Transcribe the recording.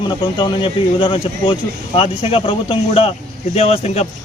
మనం పొందుతా ఉందని చెప్పి ఉదాహరణ చెప్పుకోవచ్చు. ఆ దిశగా ప్రభుత్వం కూడా విద్యా వ్యవస్థ ఇంకా